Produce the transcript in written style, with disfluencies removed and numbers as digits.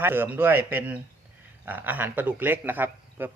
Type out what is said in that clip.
เสริมด้วยเป็น อาหารปลาดุกเล็กนะครับเพื่อ